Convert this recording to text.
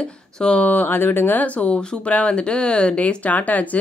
So அதை விடுங்க. So சூப்பராக வந்துட்டு டே ஸ்டார்ட் ஆச்சு.